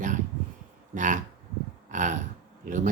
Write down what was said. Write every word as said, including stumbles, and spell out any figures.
ได้ นะ อ่าหรือไม่